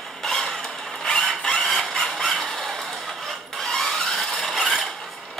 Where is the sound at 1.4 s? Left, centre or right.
Centre.